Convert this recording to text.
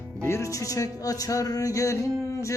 Bir çiçek açar gelince.